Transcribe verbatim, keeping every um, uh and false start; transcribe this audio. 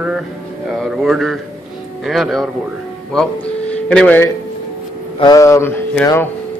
Out of order, and out of order. Well, anyway, um, you know,